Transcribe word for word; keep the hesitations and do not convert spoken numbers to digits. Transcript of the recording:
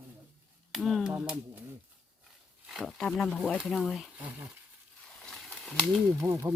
อืม ตามลำหัวนี่ เกาะตามลำห้วยพี่น้องเอ้ย นี่ห้อยเขา